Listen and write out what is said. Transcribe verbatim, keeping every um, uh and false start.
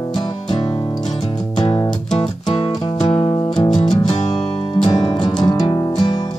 (no speech)